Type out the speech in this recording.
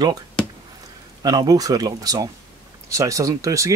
Lock, and I will threadlock this on so it doesn't do this again.